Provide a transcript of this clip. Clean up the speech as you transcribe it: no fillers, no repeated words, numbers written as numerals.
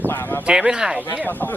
เจไม่ถ่ายเหี้ย